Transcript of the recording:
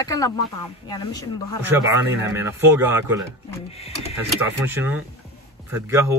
أكلنا بمطعم، يعني مش انه ظهرنا. وشبعانين همينه فوقها كلها. هسه تعرفون شنو؟ فد قهوة.